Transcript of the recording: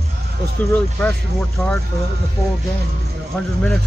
Those two really pressed and worked hard for the full game. 100 minutes.